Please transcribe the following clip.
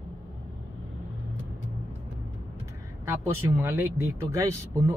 Tapos yung mga lake dito guys, puno.